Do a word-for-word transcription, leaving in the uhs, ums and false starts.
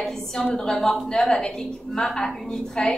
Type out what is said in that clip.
L'acquisition d'une remorque neuve avec équipement à Unitrade.